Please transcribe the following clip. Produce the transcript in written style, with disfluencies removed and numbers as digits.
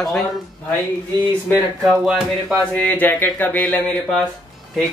और भाई जी इसमें रखा हुआ है मेरे पास, ये जैकेट का बेल है मेरे पास, ठीक।